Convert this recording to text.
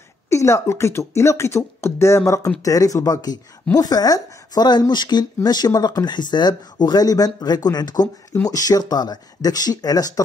إلى لقيتو قدام رقم التعريف البنكي مفعل، فراه المشكل ماشي من رقم الحساب، وغالبا غيكون عندكم المؤشر طالع. داكشي علاش.